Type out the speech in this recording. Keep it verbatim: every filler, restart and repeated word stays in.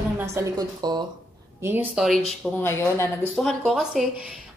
Ang nasa likod ko, yan yung storage ko ngayon na nagustuhan ko kasi.